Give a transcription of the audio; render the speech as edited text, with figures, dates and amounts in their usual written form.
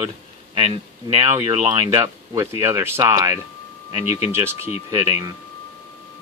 And now you're lined up with the other side, and you can just keep hitting.